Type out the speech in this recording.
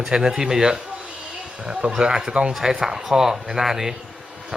ใช้เนื้อที่ไม่เยอะ นะเผลอๆอาจจะต้องใช้ 3 ข้อในหน้านี้